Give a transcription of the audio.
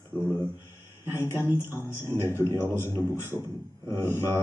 Ik bedoel, Ja, je kan niet alles. Nee, je kunt niet alles in een boek stoppen. Maar